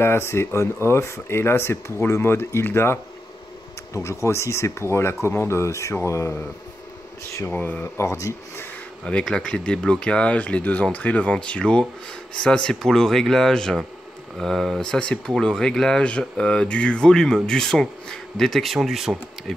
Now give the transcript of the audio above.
Là c'est on-off et là c'est pour le mode Hilda. Donc je crois aussi c'est pour la commande sur ordi, avec la clé de déblocage, les deux entrées, le ventilo. Ça c'est pour le réglage. Ça c'est pour le réglage du volume, du son, détection du son. Et